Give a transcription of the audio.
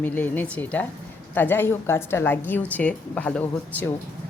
মিলে এনেছে এটা। তা যাই হোক, গাছটা লাগিয়েওছে, ভালো হচ্ছেও।